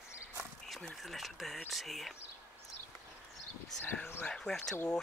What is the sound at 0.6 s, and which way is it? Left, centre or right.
Speech, centre.